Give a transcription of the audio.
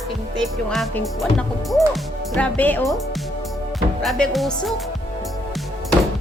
Aking tape yung aking kuwan. Naku po. Grabe, oh. Grabe ang usok.